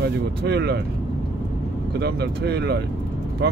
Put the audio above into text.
가지고 토요일날, 그 다음날 토요일날.